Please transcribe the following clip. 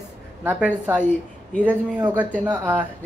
నా పేరు సాయి. ఈరోజు మేము ఒక చిన్న